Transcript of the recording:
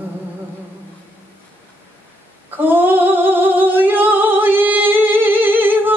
今宵。